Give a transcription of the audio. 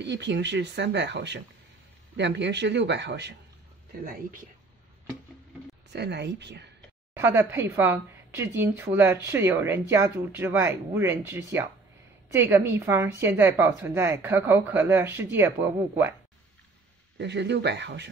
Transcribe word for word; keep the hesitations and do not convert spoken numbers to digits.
一瓶是三百毫升，两瓶是六百毫升。再来一瓶，再来一瓶。它的配方至今除了持有人家族之外无人知晓。这个秘方现在保存在可口可乐世界博物馆。这是六百毫升。